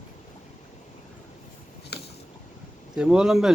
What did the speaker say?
Değil mi oğlum benim?